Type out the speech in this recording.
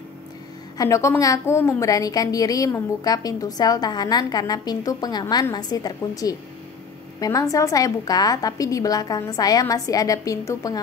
Handoko mengaku memberanikan diri membuka pintu sel tahanan karena pintu pengaman masih terkunci. Memang sel saya buka, tapi di belakang saya masih ada pintu pengaman.